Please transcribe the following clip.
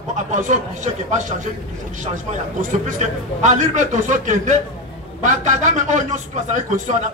Bazo obligé ke bachanger toujours changement ya constitution, puisque alire mpe tozokende, bakagame oyo nyonso to bazalaki constitution wana.